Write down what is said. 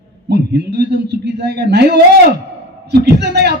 मग हिंदुइझम चुकीचं आहे का? नाही हो, चुकीचं नाही.